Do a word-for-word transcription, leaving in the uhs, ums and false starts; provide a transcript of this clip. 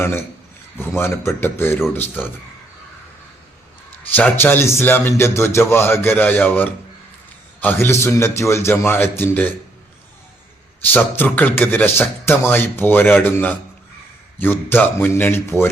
ബഹുമാനപ്പെട്ട പേരോട് ഉസ്താദ്. സാക്ഷാൽ ഇസ്ലാമിന്റെ ധ്വജവാഹകരായ അവർ അഹ്ലുസുന്നത്തി വൽ ജമാഅത്തിന്റെ ശത്രുക്കൾക്കെതിരെ ശക്തമായി പോരാടുന്ന യുദ്ധ മുന്നണി പോരാ.